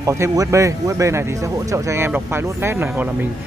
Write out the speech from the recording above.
Có thêm USB. USB này thì sẽ hỗ trợ cho anh em đọc file lossless này, hoặc là mình.